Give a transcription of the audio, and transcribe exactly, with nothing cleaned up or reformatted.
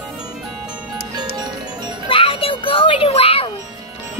Wow, they're going well.